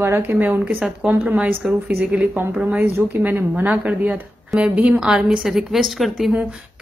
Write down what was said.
कि मैं उनके साथ कॉम्प्रोमाइज करूं, फिजिकली कॉम्प्रोमाइज, जो कि मैंने मना कर दिया था। मैं भीम आर्मी से रिक्वेस्ट करती हूँ।